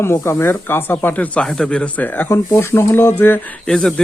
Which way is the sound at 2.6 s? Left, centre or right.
Left.